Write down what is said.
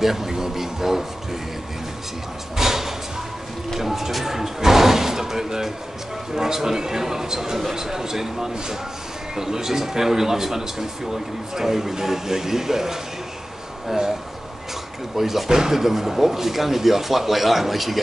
Definitely going to be involved at the end of the season as far as I'm concerned. Jim feels quite aggrieved about the last minute penalty decision, but I suppose any manager that loses a penalty last minute is going to feel aggrieved. Why would they be aggrieved about it? The boys offended them in the box. You can't do a flip like that unless you get